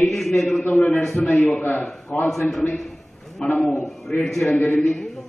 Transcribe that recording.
Chinese నేతృత్వంలో నడుస్తున్న ఈ యొక్క కాల్ సెంటర్ని మనము రేడ్ చేయడం జరిగింది.